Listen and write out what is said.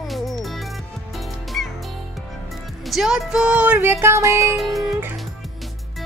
Jodhpur, we are coming.